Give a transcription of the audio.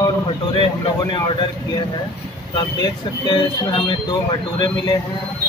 और भटूरे हम लोगों ने ऑर्डर किया है। तो आप देख सकते हैं इसमें हमें 2 भटूरे मिले हैं।